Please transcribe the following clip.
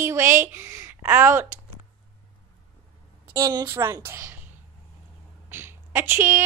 Way out in front. A cheer.